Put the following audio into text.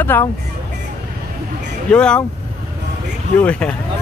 Thích không? Vui không? Vui.